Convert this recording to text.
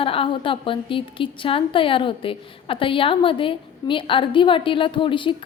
आहोत आपण, ती इतकी छान तयार होते. आता यामध्ये मी अर्धी वाटीला थोडीशी